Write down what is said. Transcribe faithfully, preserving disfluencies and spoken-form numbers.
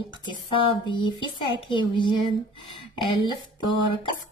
اقتصادي، في ساعة كيوجد الفطور.